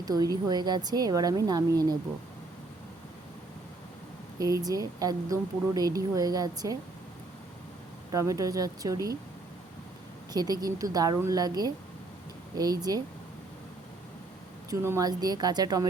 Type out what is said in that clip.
তৈরি হয়ে গেছে, এবার আমি নামিয়ে নেব। এই যে একদম পুরো রেডি হয়ে গেছে টমেটো চচ্চড়ি, খেতে কিন্তু দারুণ লাগে। এই যে চুনো মাছ দিয়ে কাঁচা টমেটো।